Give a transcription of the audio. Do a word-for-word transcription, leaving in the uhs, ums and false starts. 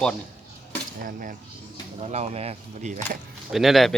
ปอนนี่ แม่นแม่นแต่ว่าเล่าแม่บ่ดีเลย เป็นได้ได